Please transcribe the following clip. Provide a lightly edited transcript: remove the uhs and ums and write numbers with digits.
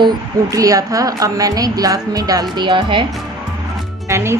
कूट लिया था, अब मैंने ग्लास में डाल दिया है। मैंने।